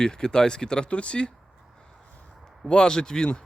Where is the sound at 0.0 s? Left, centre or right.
Centre.